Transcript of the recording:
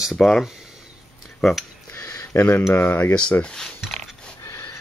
It's the bottom. Well, and then I guess the